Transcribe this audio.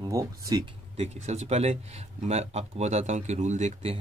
वो सीखें। देखिए, सबसे पहले मैं आपको बताता हूँ कि रूल देखते हैं।